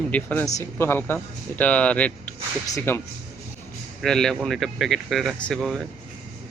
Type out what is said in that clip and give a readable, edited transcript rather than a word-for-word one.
Difference একটু হালকা। এটা রেড ক্যাপসিকাম, এটা লেমন, এটা প্যাকেট করে রাখছে এভাবে।